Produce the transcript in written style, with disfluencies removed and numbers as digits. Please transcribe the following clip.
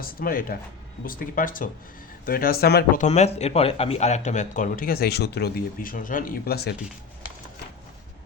হচ্ছে তোমার এটা, বুঝতে কি পারছো? তো এটা হচ্ছে আমার প্রথম ম্যাথ। এরপরে আমি আর একটা ম্যাথ করবো, ঠিক আছে, এই সূত্র দিয়ে, ভি সমান সমান you plus এটি।